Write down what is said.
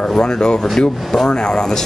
Run it over, do a burnout on this.